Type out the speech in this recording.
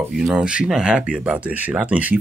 You know, she not happy about that shit. I think she